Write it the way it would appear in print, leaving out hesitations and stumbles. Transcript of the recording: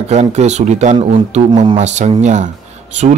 Akan kesulitan untuk memasangnya.